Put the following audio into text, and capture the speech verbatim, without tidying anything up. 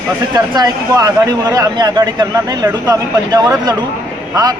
अशी चर्चा आहे की बुवा आघाडी वगैरे आम्ही आघाडी करणार नाही, लढू तर आम्ही पंजावरच लढू. हा.